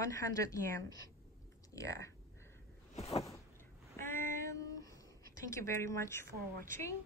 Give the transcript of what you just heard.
100 yen. Yeah. And thank you very much for watching.